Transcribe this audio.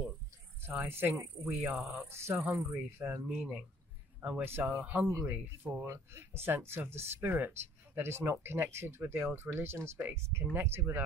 So I think we are so hungry for meaning, and we're so hungry for a sense of the spirit that is not connected with the old religions, but it's connected with our